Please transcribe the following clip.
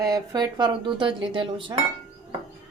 ફેટવાળું દૂધ જ લીધેલું છે.